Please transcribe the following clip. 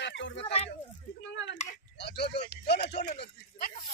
जो जो जो ना, जो ना नजदीक।